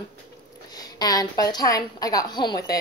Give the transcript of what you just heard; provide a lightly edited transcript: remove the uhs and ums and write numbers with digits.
And by the time I got home with it,